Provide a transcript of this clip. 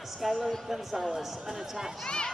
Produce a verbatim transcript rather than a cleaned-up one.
Skylar Gonzalez, unattached.